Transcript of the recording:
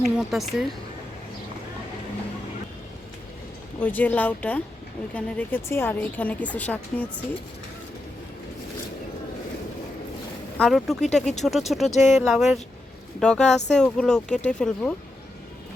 হুমত আছে। ওই যে লাউটা ওইখানে রেখেছি, আর এখানে কিছু শাক নিয়েছি। আরও টুকিটাকি ছোট ছোট যে লাউয়ের ডগা আছে ওগুলো কেটে ফেলবো।